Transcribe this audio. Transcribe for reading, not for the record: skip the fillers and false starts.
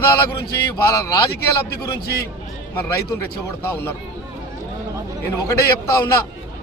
గురించి, వాళ్ళ రాజకీయ లబ్ధి గురించి మన రైతులు రెచ్చగొడతా ఉన్నారు. నేను ఒకటే చెప్తా ఉన్నా.